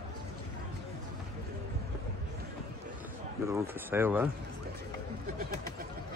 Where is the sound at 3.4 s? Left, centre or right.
Centre.